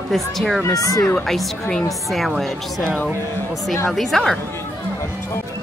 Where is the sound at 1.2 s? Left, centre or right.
Centre.